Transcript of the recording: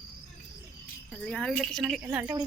ಅಲ್ಲಿ ಯಾರು ಇಲ್ಲ ಕಿಚನಲ್ಲಿ, ಎಲ್ಲ ಅಲ್ಟೆ.